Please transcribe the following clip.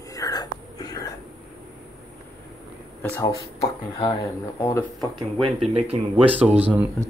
You hear that? You hear that? That's how fucking high I am. All the fucking wind be making whistles and